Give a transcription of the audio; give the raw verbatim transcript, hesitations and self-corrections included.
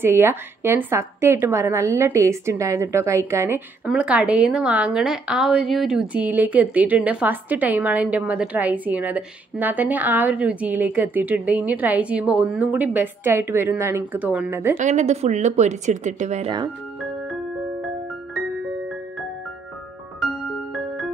ചെയ്യുക. ഞാൻ സത്യമായിട്ടും പറയാം, നല്ല ടേസ്റ്റ് ഉണ്ടായിരുന്നു കേട്ടോ കഴിക്കാൻ. നമ്മൾ കടയിൽ നിന്ന് വാങ്ങണ ആ ഒരു രുചിയിലേക്ക് എത്തിയിട്ടുണ്ട്. ഫസ്റ്റ് ടൈമാണ് എന്റെ അമ്മ അത് ട്രൈ ചെയ്യണത്. എന്നാൽ തന്നെ ആ ഒരു രുചിയിലേക്ക് എത്തിയിട്ടുണ്ട്. ഇനി ട്രൈ ചെയ്യുമ്പോൾ ഒന്നും കൂടി ബെസ്റ്റായിട്ട് വരും എന്നാണ് എനിക്ക് തോന്നുന്നത്. അങ്ങനെ ഇത് ഫുള്ള് പൊരിച്ചെടുത്തിട്ട് വരാം.